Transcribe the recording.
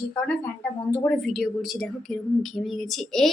সেই কারণে ফ্যানটা বন্ধ করে ভিডিও করছি। দেখো কীরকম ঘেমে গেছি। এই।